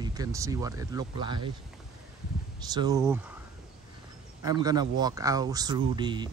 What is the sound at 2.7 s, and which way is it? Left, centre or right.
Speech, centre.